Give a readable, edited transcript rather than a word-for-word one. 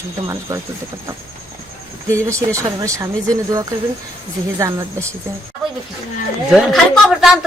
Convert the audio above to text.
মানুষ গড়ে তুলতে পারতাম। দেশবাসীরা সবাই আমার স্বামীর জন্য দোয়া করবেন যে হে জান্নাতবাসী যায়। খালি কবর।